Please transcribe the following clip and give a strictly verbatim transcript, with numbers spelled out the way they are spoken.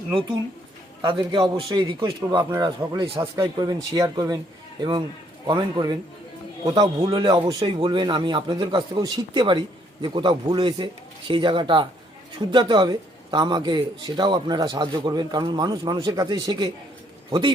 নতুন তাদেরকে অবশ্যই রিকোয়েস্ট করবো, আপনারা সকলেই সাবস্ক্রাইব করবেন, শেয়ার করবেন এবং কমেন্ট করবেন। কোথাও ভুল হলে অবশ্যই বলবেন, আমি আপনাদের কাছ থেকেও শিখতে পারি যে কোথাও ভুল হয়েছে সেই জায়গাটা শুধরাতে হবে, তা আমাকে সেটাও আপনারা সাহায্য করবেন, কারণ মানুষ মানুষের কাছেই শেখে, হতেই।